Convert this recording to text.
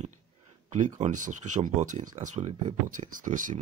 Click on the subscription buttons as well as the bell buttons to receive.